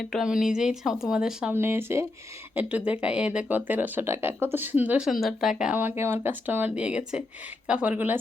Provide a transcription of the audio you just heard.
একটু আমি নিজেই তোমাদের সামনে এসে একটু দেখাই। এই দেখো 1300 টাকা, কত সুন্দর সুন্দর টাকা আমাকে আমার কাস্টমার দিয়ে গেছে। কাপড়গুলো।